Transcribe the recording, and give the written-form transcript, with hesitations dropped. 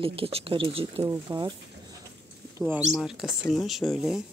Leke çıkarıcı Dove var. Dove markasının şöyle.